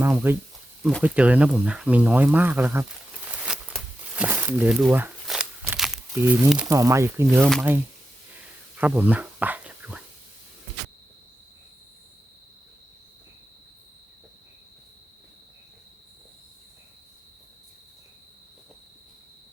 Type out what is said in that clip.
มากมันก็ไม่ค่อยเจอนะผมนะมีน้อยมากแล้วครับ ไปเดี๋ยวดูว่า ปีนี้หน่อไม้จะขึ้นเยอะไหม ครับผมนะไปดูกัน